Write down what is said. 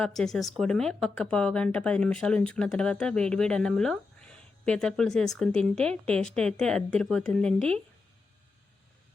Of చేసేసుకోవడమే. ఒక్క పావు గంట 10 నిమిషాలు ఉంచుకున్న తర్వాత వేడివేడి అన్నంలో పీతల పులుసు వేసుకుని తింటే టేస్ట్ అయితే అద్దరిపోతుందండి.